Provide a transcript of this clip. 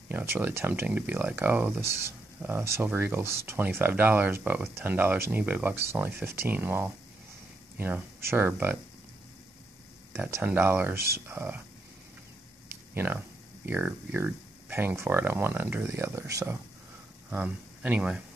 You know, it's really tempting to be like, oh, this Silver Eagle's $25, but with $10 in eBay bucks, it's only 15. Well, you know, sure, but that $10, you know, you're paying for it on one end or the other. So, anyway.